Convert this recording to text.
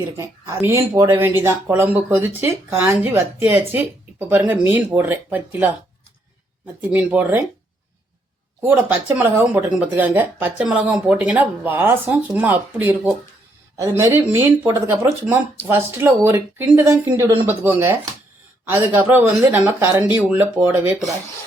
இருக்கேன். மீன் போட வேண்டிதான். குழம்பு கொதிச்சு காஞ்சி வத்தியாச்சு. இப்போ பாருங்கள், மீன் போடுறேன். பத்திலா மத்தி மீன் போடுறேன். கூட பச்சை மிளகாவும் போட்டிருக்கேன் பார்த்துக்காங்க. பச்சை மிளகாவும் போட்டிங்கன்னா வாசம் சும்மா அப்படி இருக்கும். அதுமாரி மீன் போட்டதுக்கப்புறம் சும்மா ஃபஸ்ட்டில் ஒரு கிண்டு தான் கிண்டி விடணும் பார்த்துக்கோங்க. அதுக்கப்புறம் வந்து நம்ம கரண்டி உள்ளே போடவே கூடாது.